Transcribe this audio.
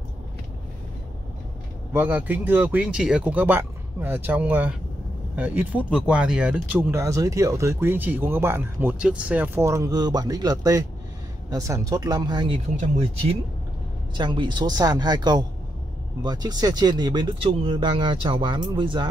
Vâng, kính thưa quý anh chị cùng các bạn, trong ít phút vừa qua thì Đức Trung đã giới thiệu tới quý anh chị cùng các bạn một chiếc xe Ford Ranger bản XLT sản xuất năm 2019, trang bị số sàn 2 cầu. Và chiếc xe trên thì bên Đức Trung đang chào bán với giá.